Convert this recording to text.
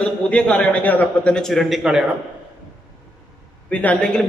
അത് പുതിയ കറയാണെങ്കിൽ അത് അപ്പം തന്നെ ചുരണ്ടി കളയണം. പിന്നെ അല്ലെങ്കിൽ